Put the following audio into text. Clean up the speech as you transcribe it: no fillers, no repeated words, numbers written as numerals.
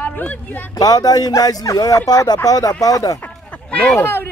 Powder him nicely. Oh yeah, powder, powder, powder. No.